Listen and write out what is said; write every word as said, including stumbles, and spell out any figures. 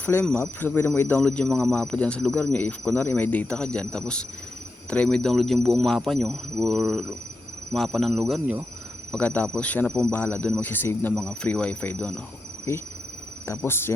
Offline map, so pwede mo i-download yung mga mapa dyan sa lugar nyo. If kunwari may data ka dyan, tapos try mo i-download yung buong mapa nyo or mapa ng lugar nyo. Pagkatapos siya na pong bahala doon magsisave ng mga free wifi doon. Okay? Tapos.